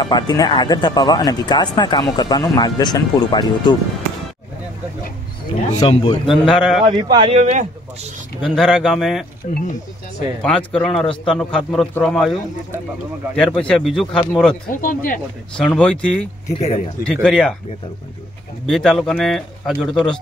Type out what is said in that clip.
પાર્ટીને આગળ ધપાવવા અને વિકાસના કામો કરવાનું માર્ગદર્શન પૂરું પાડ્યું હતું. ગંધારા ગામે 5 કરોડના રસ્તાનું ખાતમુહૂર્ત કરવામાં આવ્યું. ત્યાર પછી આ બીજું ખાતમુહૂર્ત સણભોઈથી ઠીકરિયા બે તાલુકાને આ જોડતો રસ્તો.